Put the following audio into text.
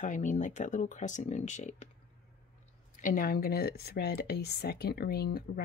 How I mean, like that little crescent moon shape. And now I'm going to thread a second ring.